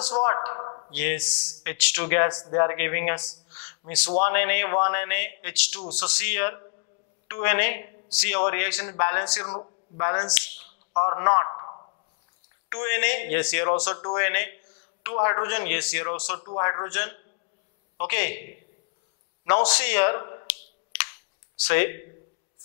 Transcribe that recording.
What? Yes, H2 gas they are giving us. Means 1 Na, 1 Na, H2. So see here, 2 Na. See our reaction balance here, balance or not. 2 Na, yes, here also 2 Na. 2 hydrogen, yes, here also 2 hydrogen. Okay. Now see here, say.